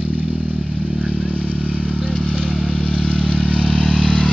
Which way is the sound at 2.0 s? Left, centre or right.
Centre.